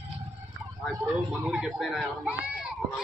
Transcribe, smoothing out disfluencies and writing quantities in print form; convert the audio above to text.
ఇప్పుడు మన ఊరికి ఎప్పుడైనా ఎవరన్నా మన